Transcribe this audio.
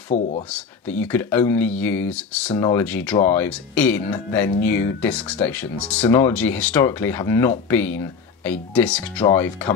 Force that you could only use Synology drives in their new DiskStations. Synology historically have not been a disk drive